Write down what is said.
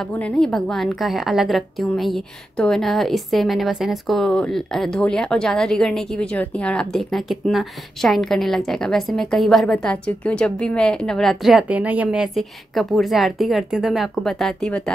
साबुन है ना, ये भगवान का है, अलग रखती हूँ मैं ये। तो है ना इससे मैंने बस है ना इसको धो लिया और ज़्यादा रगड़ने की भी ज़रूरत नहीं है। और आप देखना कितना शाइन करने लग जाएगा। वैसे मैं कई बार बता चुकी हूँ, जब भी मैं नवरात्रि आते हैं ना या मैं ऐसे कपूर से आरती करती हूँ तो मैं आपको बताती।